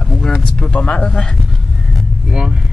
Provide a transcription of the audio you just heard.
Bouge un petit peu pas mal. Ouais.